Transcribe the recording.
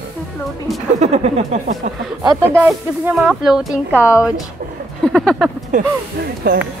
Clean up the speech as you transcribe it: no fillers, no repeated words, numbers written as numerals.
Floating. Eto guys, gusto niyo mga floating couch.